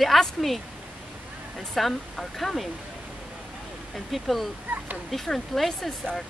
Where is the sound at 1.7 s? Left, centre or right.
Centre.